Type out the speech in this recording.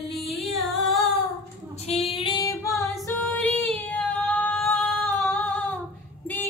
लिया छेड़े बांसुरिया।